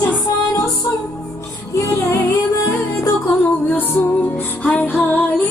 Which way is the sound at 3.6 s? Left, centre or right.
Left.